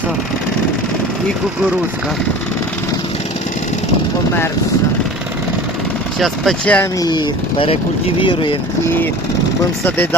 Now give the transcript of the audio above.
І кукурузка померзша. Зараз печемо її, перекультивіруємо і будемо садити.